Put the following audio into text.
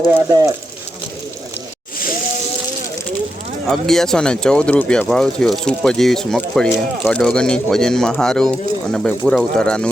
1114 રૂપિયા ભાવ થયો. સુપર જેવી મગફળી, કડ વગરની, વજનમાં સારું અને ભાઈ પૂરા ઉતારાનું.